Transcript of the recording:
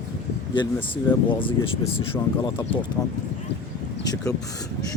Gelmesi ve Boğaz'ı geçmesi. Şu an Galata Port'tan çıkıp.